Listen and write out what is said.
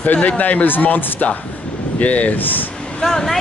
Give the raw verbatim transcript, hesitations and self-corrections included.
Her nickname is Monster. Yes.